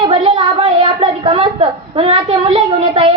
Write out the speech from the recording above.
भरलेलं आभाळ हे आपलं रिकामं असतं, म्हणून आजचे मूल्य घेऊन येत आहे.